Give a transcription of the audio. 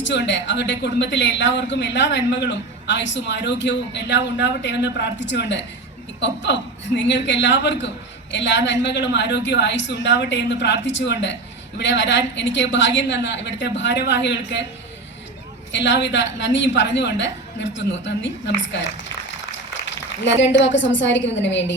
കൊണ്ട് അവരുടെ കുടുംബത്തിലെ എല്ലാവർക്കും എല്ലാ നന്മകളും ആയുസ്സും ആരോഗ്യവും എല്ലാം ഉണ്ടാവട്ടെ എന്ന് പ്രാർത്ഥിച്ചുകൊണ്ട്, ഒപ്പം നിങ്ങൾക്ക് എല്ലാവർക്കും എല്ലാ നന്മകളും ആരോഗ്യവും ആയുസ്സും ഉണ്ടാവട്ടെ എന്ന് പ്രാർത്ഥിച്ചുകൊണ്ട്, ഇവിടെ വരാൻ എനിക്ക് ഭാഗ്യം തന്ന ഇവിടുത്തെ ഭാരവാഹികൾക്ക് എല്ലാവിധ നന്ദിയും പറഞ്ഞുകൊണ്ട് നിർത്തുന്നു. നന്ദി, നമസ്കാരം. രണ്ടു വാക്ക് സംസാരിക്കുന്നതിന് വേണ്ടി.